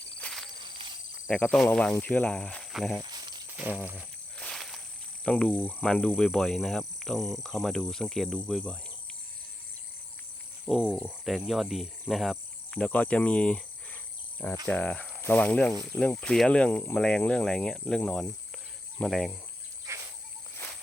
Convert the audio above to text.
แต่ก็ต้องระวังเชื้อรานะฮะ ต้องดูมันดูบ่อยๆนะครับ ต้องเข้ามาดูสังเกตดูบ่อยๆ โอ้แตกยอดดีนะครับ แล้วก็จะมี อาจจะระวังเรื่องเพลี้ยเรื่องแมลงเรื่องอะไรเงี้ยเรื่องหนอน แมลง